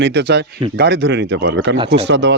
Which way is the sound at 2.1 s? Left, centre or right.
Right.